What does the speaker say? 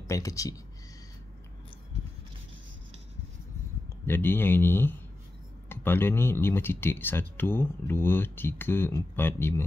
Pen kecil. Jadi yang ini kepala ni 5 titik. 1, 2, 3, 4, 5.